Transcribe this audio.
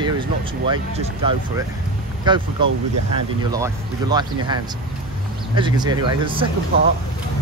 Here is not to wait, just go for it. Go for gold with your hand in your life, with your life in your hands. As you can see anyway, the second part.